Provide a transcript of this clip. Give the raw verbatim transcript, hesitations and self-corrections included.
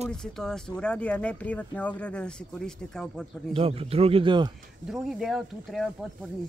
Ulice to da se uradi, a ne privatne ograde da se koriste kao potporni zidovi. Dobro, drugi deo? Drugi deo, tu treba potporni